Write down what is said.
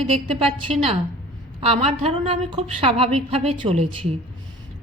দেখতে পাচ্ছি না। আমার ধারণা আমি খুব স্বাভাবিকভাবে চলেছি।